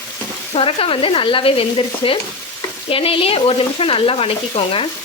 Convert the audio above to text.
சொரக்காய் வந்து நல்லாவே வெந்துருச்சு. எண்ணெயிலேயே ஒரு நிமிஷம் நல்லா வணக்கிக்கோங்க.